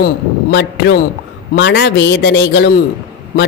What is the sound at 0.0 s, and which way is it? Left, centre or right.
A man's voice, left.